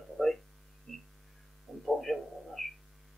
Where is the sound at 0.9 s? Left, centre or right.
Centre.